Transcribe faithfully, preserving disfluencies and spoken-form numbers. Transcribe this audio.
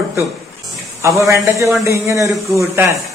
പൊട്ടും. അപ്പൊ വെണ്ടയ്ക്ക കൊണ്ട് ഇങ്ങനെ ഒരു കൂട്ടാൻ.